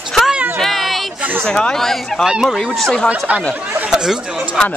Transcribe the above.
Hi, Anna. Hey. Would you say hi? Hi. Hi. Murray, would you say hi to Anna? Who? Anna.